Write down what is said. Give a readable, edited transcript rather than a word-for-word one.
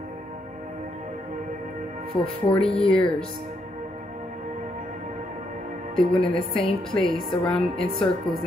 For 40 years, they went in the same place around in circles.